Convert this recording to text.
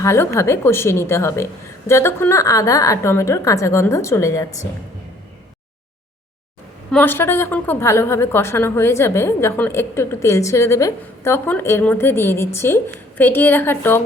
ভালোভাবে কষিয়ে নিতে হবে যতক্ষণ না আদা আর টমেটোর কাঁচা গন্ধ চলে যাচ্ছে। মশলাটা যখন খুব ভালোভাবে কষানো হয়ে যাবে, যখন একটু একটু তেল ছেড়ে দেবে, তখন এর মধ্যে দিয়ে দিচ্ছি ফেটিয়ে রাখা টক।